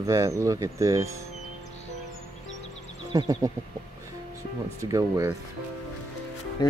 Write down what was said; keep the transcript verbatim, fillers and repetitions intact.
That, look at this. She wants to go with.